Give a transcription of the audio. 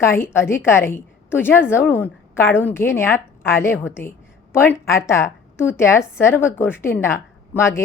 काही अधिकारही तुझ्याजवळून काढून घेण्यात आले होते, पण आता तू त्या सर्व गोष्टींना मागे.